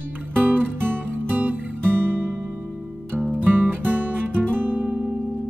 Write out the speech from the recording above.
(no speech)